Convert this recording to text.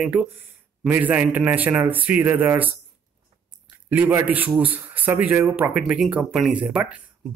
To Mirza International, Shree Leathers, Liberty Shoes, सभी जो है वो profit making companies है। बट